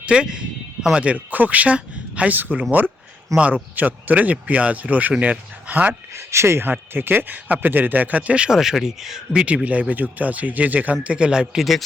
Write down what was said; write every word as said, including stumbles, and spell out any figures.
আমাদের Khoksa high school মোড় মারুফ চত্বরে যে পেঁয়াজ রসুনের হাট, সেই হাট থেকে আপনাদের দেখাতে সরাসরি বিটিভি লাইভে যুক্ত আছি। যে যেখান থেকে লাইভটি দেখছেন।